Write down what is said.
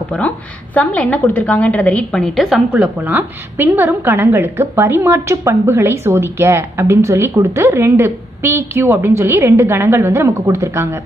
போகிறோம். சம்ல என்ன கொடுத்துருக்காங்கன்றதை ரீட் பண்ணிட்டு சம்குள்ள போகலாம். பின்வரும் கணங்களுக்கு பரிமாற்று பண்புகளை சோதிக்க அப்படின்னு சொல்லி கொடுத்து ரெண்டு PQ அப்படின்னு சொல்லி ரெண்டு கணங்கள் வந்து நமக்கு கொடுத்துருக்காங்க.